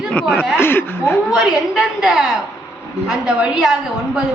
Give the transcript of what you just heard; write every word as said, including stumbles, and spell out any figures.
இது போல ஒவ்வொரு எந்தெந்த அந்த வழியாக ஒன்பது.